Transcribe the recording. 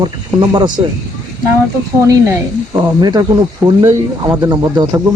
আমার phone number আছে? না, আমার তো ফোনই নাই। ও, মেয়েটার কোনো ফোন নেই, আমাদের নাম্বার দেওয়া থাকবে।